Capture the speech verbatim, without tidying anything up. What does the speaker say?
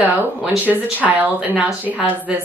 When she was a child, and now she has this